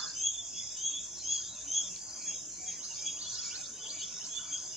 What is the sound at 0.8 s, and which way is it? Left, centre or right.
Bird, centre.